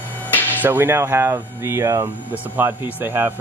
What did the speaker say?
So we now have the supplied piece they have for